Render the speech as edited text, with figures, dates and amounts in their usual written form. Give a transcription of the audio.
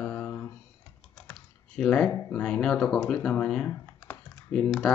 Select. Nah, ini autocomplete namanya. Bintang.